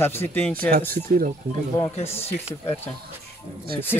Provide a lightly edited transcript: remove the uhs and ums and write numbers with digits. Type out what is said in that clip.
Subsidy hwnkhe subsidy rok hwnkhe bo khe 60%.